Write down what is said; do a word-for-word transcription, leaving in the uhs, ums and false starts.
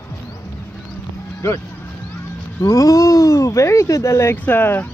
Good. Ooh, very good, Alexa.